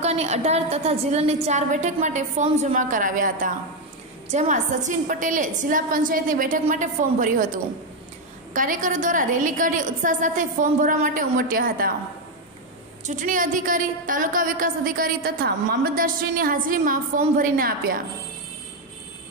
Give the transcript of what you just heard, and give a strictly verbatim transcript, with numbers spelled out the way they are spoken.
તાલુકાની અઢાર તથા જિલ્લાની ચાર બેઠક માટે ફોર્મ જમા કરાવ્યા હતા, જેમાં સચિન પટેલે જિલ્લા પંચાયતની બેઠક માટે ફોર્મ ભર્યું હતું. કાર્યકરો દ્વારા રેલી કાઢી ઉત્સાહ સાથે ફોર્મ ભરવા માટે ઉમટ્યા હતા. ચૂંટણી અધિકારી, તાલુકા વિકાસ અધિકારી તથા મામલતદારશ્રીની હાજરીમાં ફોર્મ ભરીને આપ્યા.